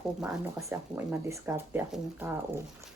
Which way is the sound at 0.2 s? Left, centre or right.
Centre.